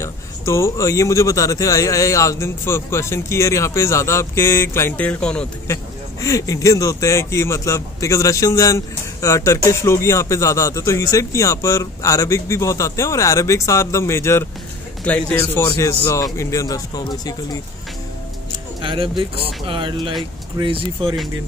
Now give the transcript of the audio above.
तो ये मुझे बता रहे थे, I asked them question कि यार यहाँ पे ज़्यादा आपके क्लाइंटेल कौन होते हैं, इंडियंस होते हैं कि मतलब because Russians and Turkish लोग यहाँ पे ज़्यादा आते हैं। तो he said कि यहाँ पर अरबिक भी बहुत आते हैं और Arabics are the major clientele for his Indian restaurant basically. Arabics are like crazy for Indian.